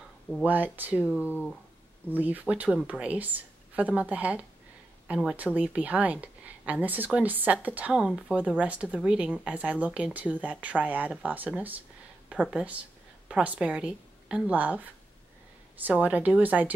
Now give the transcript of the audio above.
what to leave, what to embrace for the month ahead, and what to leave behind. And this is going to set the tone for the rest of the reading as I look into that triad of awesomeness, purpose, prosperity, and love. So what I do is I do